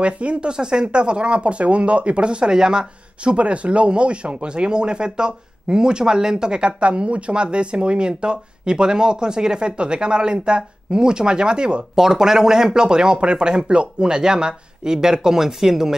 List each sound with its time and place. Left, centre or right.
0.0 s speech: right
0.5 s speech: right
2.5 s speech: right
3.3 s speech: right
11.9 s speech: centre